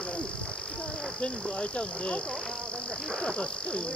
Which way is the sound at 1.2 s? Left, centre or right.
Left.